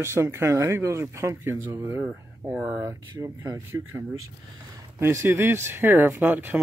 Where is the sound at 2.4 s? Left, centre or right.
Right.